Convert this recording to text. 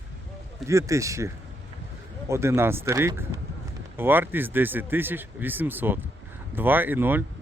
2011 рік, вартість 10 800, 2,0.